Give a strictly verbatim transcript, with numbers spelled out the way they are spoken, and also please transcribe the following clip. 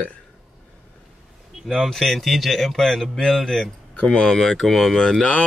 You know what I'm saying? T J Empire in the building. Come on, man. Come on, man. Now.